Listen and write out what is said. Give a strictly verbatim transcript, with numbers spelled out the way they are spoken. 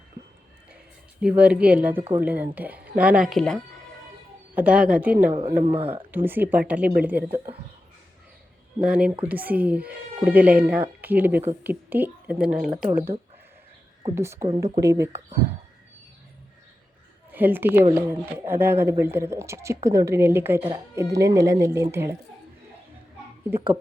ಲಿವರ್ಗೆ ಎಲ್ಲದಕ್ಕೂ ಒಳ್ಳೆಯದಂತೆ. ನಾನು ಹಾಕಿಲ್ಲ, ಅದಾಗದೇ ನಾವು ನಮ್ಮ ತುಳಸಿ ಪಾಟಲ್ಲಿ ಬೆಳೆದಿರೋದು. ನಾನೇನು ಕುದಿಸಿ ಕುಡ್ದಿಲ್ಲ, ಇನ್ನು ಕೀಳಬೇಕು, ಕಿತ್ತು ಅದನ್ನೆಲ್ಲ ತೊಳೆದು ಕುದಿಸ್ಕೊಂಡು ಕುಡಿಬೇಕು. ಹೆಲ್ತಿಗೆ ಒಳ್ಳೆಯದಂತೆ. ಅದಾಗದು ಬೆಳೆದಿರೋದು. ಚಿಕ್ಕ ಚಿಕ್ಕದು ನೋಡಿರಿ, ನೆಲ್ಲಿಕಾಯಿ ಥರ. ಇದನ್ನೇ ನೆಲನೆಲ್ಲಿ ಅಂತ ಹೇಳೋದು. ಇದು ಕಪ್ಪು.